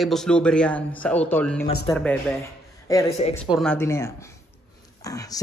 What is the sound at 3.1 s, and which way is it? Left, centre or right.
Speech, left.